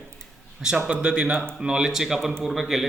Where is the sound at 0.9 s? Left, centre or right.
Right; by 2.8 s centre.